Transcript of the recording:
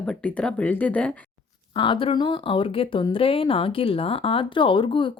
But ಈ ಥರ ಬೆಳೆದಿದೆ. ಆದ್ರೂ ಅವ್ರಿಗೆ ತೊಂದರೆ ಏನಾಗಿಲ್ಲ. ಆದರೂ ಅವ್ರಿಗೂ.